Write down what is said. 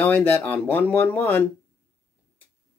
Knowing that on 111,